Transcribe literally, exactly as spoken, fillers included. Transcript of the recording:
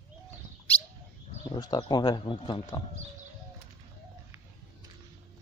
Hoje tá com vergonha de cantar.